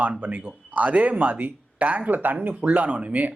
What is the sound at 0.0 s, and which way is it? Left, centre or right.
Speech, right.